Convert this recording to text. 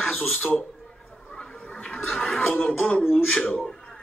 Xasuusto qodob qodob uu sheego.